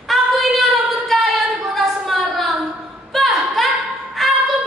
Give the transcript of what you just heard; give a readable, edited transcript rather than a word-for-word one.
Aku ini orang terkaya di kota Semarang. Bahkan aku